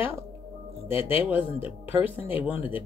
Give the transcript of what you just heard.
That they wasn't the person they wanted to